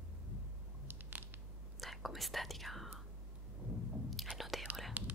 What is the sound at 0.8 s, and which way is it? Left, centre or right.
Biting, right.